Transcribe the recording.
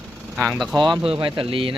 อ่างตะเคออำเภอไผ่สาลีนะ